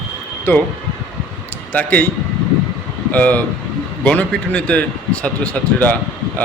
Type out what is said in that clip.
তো তাকেই গণপিটুনিতে ছাত্রছাত্রীরা।